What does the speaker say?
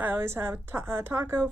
I always have a taco.